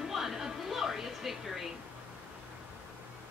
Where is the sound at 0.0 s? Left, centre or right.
Centre.